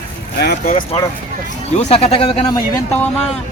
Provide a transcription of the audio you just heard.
Focus ಮಾಡು. ಇವು ಸಖತ್ತಾಗಬೇಕ ನಮ್ಮ ಇವೆಂತವಮ್ಮ.